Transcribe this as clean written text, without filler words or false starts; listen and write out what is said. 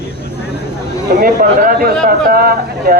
तुम्ही 15 दिवसाचा.